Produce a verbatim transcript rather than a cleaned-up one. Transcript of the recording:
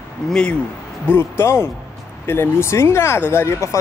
Meio brutão, ele é mil cilindrada, daria pra fazer.